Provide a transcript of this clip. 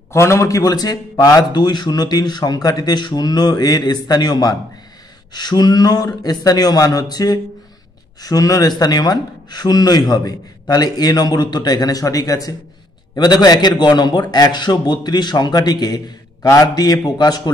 খ নম্বর কি বলেছে? 5203 সংখ্যাটিতে শূন্য এর স্থানীয় মান, শূন্যর স্থানীয় মান হচ্ছে, শূন্যর স্থানীয় মান শূন্যই হবে। তাহলে এ নম্বর উত্তরটা এখানে সঠিক আছে। এবার দেখো একের গ নম্বর, 132 সংখ্যাটিকে কার দিয়ে প্রকাশ করলে